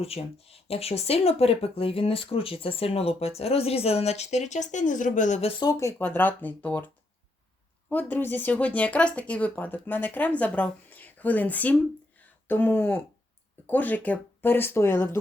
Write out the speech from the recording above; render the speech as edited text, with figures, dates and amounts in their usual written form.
Якщо сильно перепекли, він не скручиться, сильно лопається. Розрізали на 4 частини, зробили високий квадратний торт. От, друзі, сьогодні якраз такий випадок. У мене крем забрав хвилин 7, тому коржики перестояли в